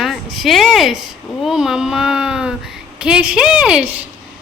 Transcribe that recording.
শেষ? ও মাম্মা, খেয়ে শেষ।